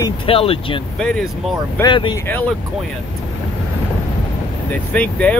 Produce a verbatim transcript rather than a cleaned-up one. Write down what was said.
Intelligent, very smart, very eloquent. And they think that